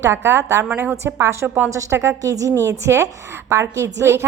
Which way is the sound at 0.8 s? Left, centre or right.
Right.